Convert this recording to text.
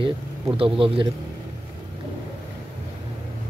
Burada bulabilirim.